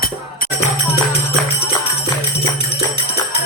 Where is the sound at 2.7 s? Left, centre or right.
Centre.